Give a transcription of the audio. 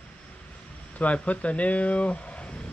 Do I put the new